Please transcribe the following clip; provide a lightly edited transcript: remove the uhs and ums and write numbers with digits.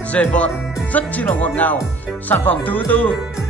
Rể vợt rất chi là ngọt ngào. Sản phẩm thứ tư.